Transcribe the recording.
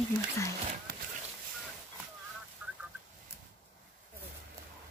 มาใส่